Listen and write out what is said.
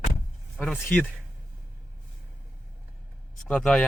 Розхід складає.